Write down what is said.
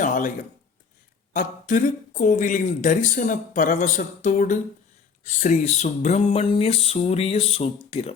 ஆலயம். அத்திருக்கோவிலின் தரிசன பரவசத்தோடு ஸ்ரீ சுப்பிரமணிய சூரிய சூத்திரம்.